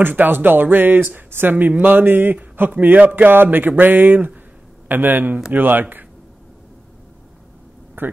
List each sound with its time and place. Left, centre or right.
0.0 s speech: right
8.0 s speech: right